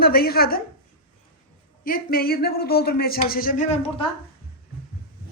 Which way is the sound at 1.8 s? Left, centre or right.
Left.